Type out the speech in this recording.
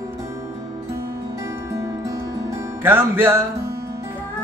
Cambia.